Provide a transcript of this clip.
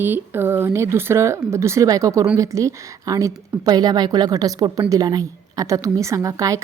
ने दुसरी बायको करून घेतली आणि पहिल्या बायकोला घटस्फोट पण दिला नाही. आता तुम्ही सांगा काय.